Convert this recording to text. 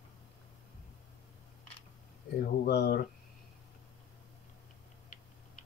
El jugador.